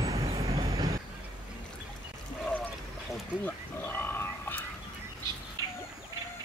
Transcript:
啊，好重啊！啊。